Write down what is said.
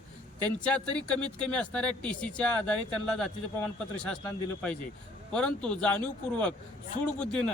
त्यांच्या तरी कमीत कमी असणाऱ्या TCच्या आधारे त्यांना जातीचं प्रमाणपत्र शासनाने दिलं पाहिजे. परंतु जाणीवपूर्वक सूडबुद्धीनं.